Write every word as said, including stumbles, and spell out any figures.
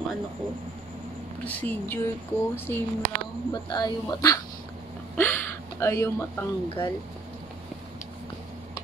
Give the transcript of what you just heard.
Ano ko, procedure ko, same lang. Ba't ayaw matanggal? Ayaw matanggal.